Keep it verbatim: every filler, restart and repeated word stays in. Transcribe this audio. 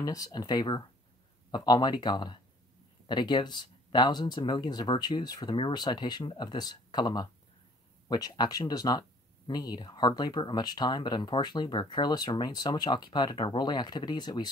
Kindness and favor of Almighty God, that He gives thousands and millions of virtues for the mere recitation of this Kalimah, which action does not need hard labor or much time, but unfortunately we are careless and remain so much occupied in our worldly activities that we